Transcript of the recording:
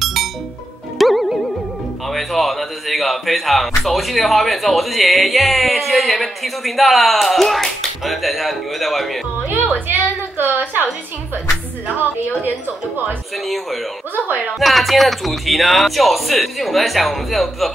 好，没错，那这是一个非常熟悉的画面，之后我自己耶，七天姐被踢出频道了。好，等一下，你会在外面。哦，因为我今天那个下午去清粉刺，然后脸有点肿，就不好意思。所以你毁容？不是毁容。那今天的主题呢，就是最近我们在想，我们这个不是有